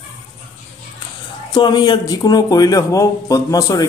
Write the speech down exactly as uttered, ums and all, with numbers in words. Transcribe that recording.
তো আমি ইয়াত যিকোনো কৰিলে হ'ব। বদমাছৰ।